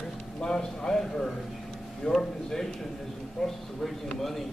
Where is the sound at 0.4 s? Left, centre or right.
Centre.